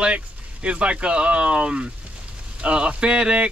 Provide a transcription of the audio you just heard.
It's like a FedEx.